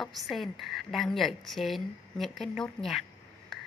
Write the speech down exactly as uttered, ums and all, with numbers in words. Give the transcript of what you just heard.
Ốc sên đang nhảy trên những cái nốt nhạc.